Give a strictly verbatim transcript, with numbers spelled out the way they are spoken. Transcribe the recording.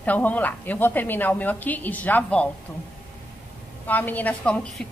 Então, vamos lá. Eu vou terminar o meu aqui e já volto. Ó, meninas, como que ficou.